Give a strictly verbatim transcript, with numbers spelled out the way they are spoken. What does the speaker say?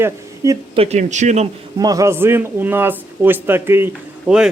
І таким чином магазин у нас ось такий.